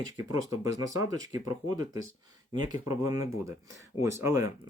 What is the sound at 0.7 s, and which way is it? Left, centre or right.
Speech, centre.